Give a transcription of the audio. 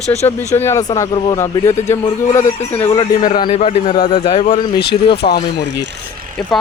সেসব বিষয় নিয়ে আলোচনা করবো না। ভিডিওতে যে মুরগিগুলো দেখতেছেন এগুলো ডিমের রানী বা ডিমের রাজা যাই বলেন, মিশরীয় ফাওমি মুরগি। এই।